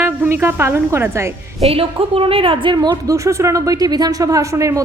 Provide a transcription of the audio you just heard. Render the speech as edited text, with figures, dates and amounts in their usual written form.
ভূমিকা পালন করা যায়। এই লক্ষ্য পূরণে রাজ্যের মোট 294টি বিধানসভা আসনের।